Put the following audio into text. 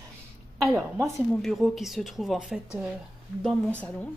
Alors, moi, c'est mon bureau qui se trouve en fait dans mon salon.